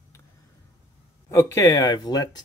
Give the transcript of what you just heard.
Okay, I've let